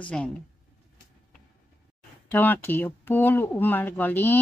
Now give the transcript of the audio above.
Fazendo. Então, aqui eu pulo uma argolinha.